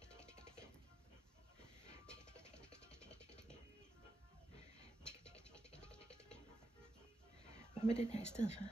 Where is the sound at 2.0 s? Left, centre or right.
Centre.